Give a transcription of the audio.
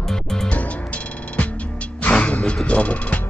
Time to make a double.